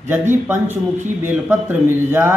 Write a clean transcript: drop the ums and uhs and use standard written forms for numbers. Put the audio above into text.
यदि पंचमुखी बेलपत्र मिल जाए।